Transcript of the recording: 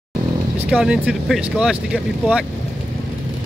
Just going into the pits, guys, to get my bike.